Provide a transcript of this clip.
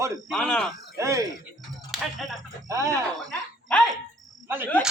வானா. ஏய். ஏய்.